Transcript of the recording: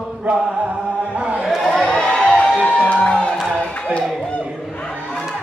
Right if I have faith.